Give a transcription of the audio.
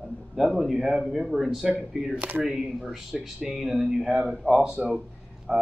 Another one you have, remember in 2 Peter 3 in verse 16, and then you have it also.